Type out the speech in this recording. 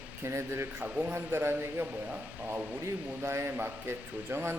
걔네들을 가공한다라는 얘기가 뭐야? 아, 우리 문화에 맞게 조정한다.